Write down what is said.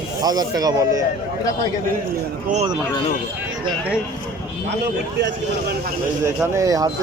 1000 টাকা বলে। এই যে এখানে এই হাটে।